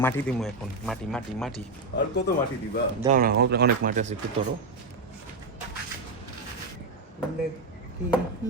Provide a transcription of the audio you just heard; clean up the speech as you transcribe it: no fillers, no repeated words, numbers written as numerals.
মাটি দিমু এখন, মাটি মাটি মাটি। আর কত মাটি দিবা? দাও না, অনেক মাটি আছে, একটু তোরো।